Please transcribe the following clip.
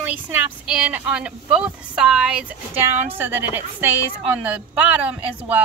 Snaps in on both sides down so that it stays on the bottom as well.